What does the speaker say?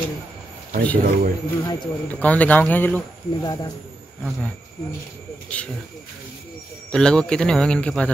वहीं चोरा हुआ है। तो कौन से गांव के हैं ये लोग? निवादा। अच्छा, तो लगभग कितने होंगे इनके पास?